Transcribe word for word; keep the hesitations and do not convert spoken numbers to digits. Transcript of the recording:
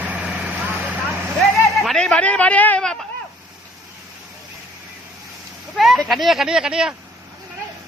มาดิมาดิมาดิมา นี่คันนี้คันนี้คันนี้.